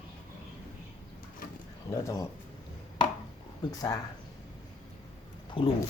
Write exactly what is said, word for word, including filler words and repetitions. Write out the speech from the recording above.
เดี๋ยวต้อง ปรึกษา ผู้รู้